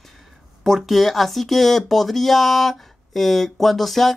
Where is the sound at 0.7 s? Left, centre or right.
Centre.